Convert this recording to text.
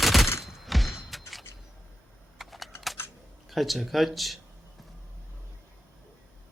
Kaça kaç?